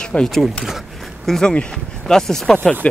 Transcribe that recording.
키가 이쪽으로 있구나. 근성이 라스트 스파트 할 때.